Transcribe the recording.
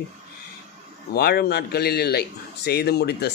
வாழும் நாட்களில் இல்லை, செய்து முடித்த.